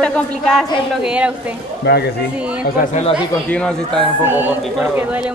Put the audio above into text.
Está complicada ser bloguera usted. ¿Verdad que sí? Sí, o sea, hacerlo así continuo así está un poco complicado. Porque duele.